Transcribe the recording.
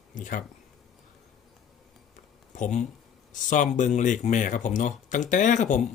นี่ครับ ผมซ่อมเบิงเลขแม่ครับผมเนาะตั้งแต่ครับผม